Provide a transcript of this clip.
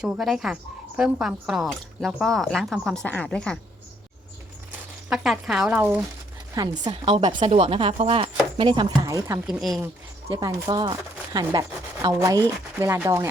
ชูก็ได้ค่ะ เพิ่มความกรอบแล้วก็ล้างทำความสะอาดด้วยค่ะ ผักกาดขาวเราหั่นเอาแบบสะดวกนะคะ เพราะว่าไม่ได้ทำขายทำกินเอง เจ๊ปันก็หั่นแบบเอาไว้เวลาดองเนี่ย